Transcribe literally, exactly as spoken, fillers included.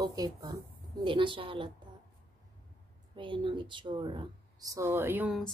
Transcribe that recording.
Okay pa. Hindi na siya halata. Ayan ang itsura. So, yung